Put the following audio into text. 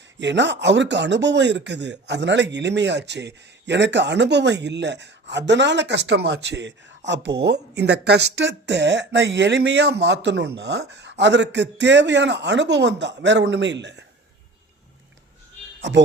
ஏன்னா அவருக்கு அனுபவம் இருக்குது, அதனால எளிமையாச்சு. எனக்கு அனுபவம் இல்லை, அதனால கஷ்டமாச்சு. அப்போ இந்த கஷ்டத்தை நான் எளிமையா மாத்தணும்னா அதற்கு தேவையான அனுபவம் தான், வேற ஒண்ணுமே இல்லை. அப்போ.